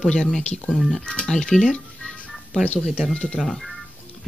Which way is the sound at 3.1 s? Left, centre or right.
Centre.